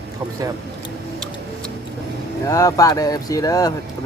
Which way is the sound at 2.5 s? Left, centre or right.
Centre.